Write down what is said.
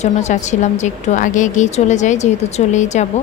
জন্য চাচ্ছিলাম যে একটু আগে আগেই চলে যাই, যেহেতু চলেই যাব।